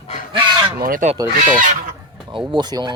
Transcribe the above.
Monitor, tulad dito. Maubos yung